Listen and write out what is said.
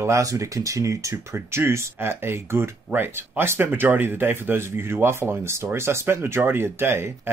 Allows me to continue to produce at a good rate. I spent majority of the day, for those of you who are following the stories, I spent the majority of the day